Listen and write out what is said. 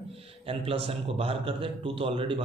N plus M को बाहर कर दे, 2 तो ऑलरेडी।